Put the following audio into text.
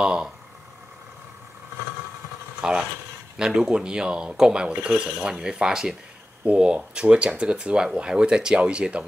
哦，好了，那如果你有购买我的课程的话，你会发现我除了讲这个之外，我还会再教一些东。